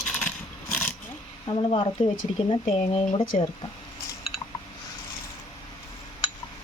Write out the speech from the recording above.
നമ്മൾ വറുത്ത് വെച്ചിരിക്കുന്ന തേങ്ങയും കൂടെ ചേർക്കാം.